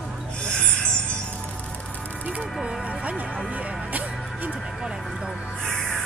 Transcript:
點解個反而喺internet 歌靚咁多？